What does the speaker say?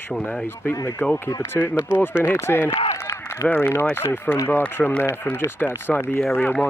Now he's beaten the goalkeeper to it, and the ball's been hit in very nicely from Bartrum there from just outside the area.